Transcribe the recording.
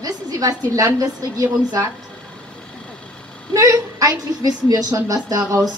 Wissen Sie, was die Landesregierung sagt? Nö, eigentlich wissen wir schon, was daraus